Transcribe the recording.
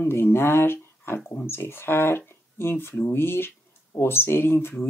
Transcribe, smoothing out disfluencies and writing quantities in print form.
Condenar, aconsejar, influir o ser influido.